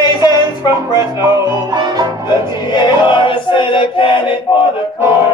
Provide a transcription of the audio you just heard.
Raisins from Fresno. The DAR has sent a cannon for the corn.